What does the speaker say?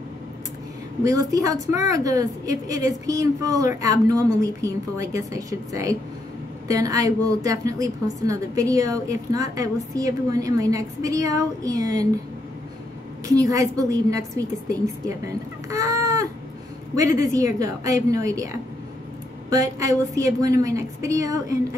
We will see how tomorrow goes. If it is painful or abnormally painful, I guess I should say, then I will definitely post another video. If not, I will see everyone in my next video. And can you guys believe next week is Thanksgiving? Ah, where did this year go? I have no idea. But I will see everyone in my next video, and